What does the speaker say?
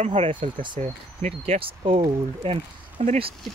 হারাই ফেলতেছে, it gets old and then it